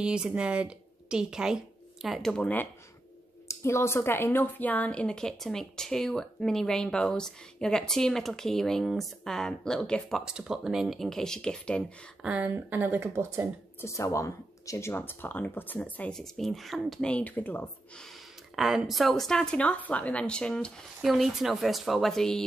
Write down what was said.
Using the DK double knit. You'll also get enough yarn in the kit to make two mini rainbows. You'll get two metal keyrings, little gift box to put them in in case you're gifting, and a little button to sew on, should you want to put on a button that says it's been handmade with love. So starting off, like we mentioned, you'll need to know first of all whether you're